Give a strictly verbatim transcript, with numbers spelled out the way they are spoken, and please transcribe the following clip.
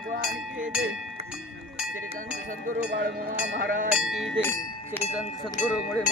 भगवान की जय. श्री संत सद्गुरु बाळूमामा महाराज की जय. श्री संत सद्गुरु मुळे.